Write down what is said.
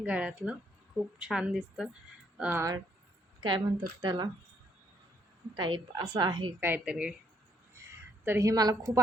गळ्यातलं खूप छान दिसतं. काय म्हणतात त्याला, टाईप असं आहे काहीतरी. तर हे मला खूप.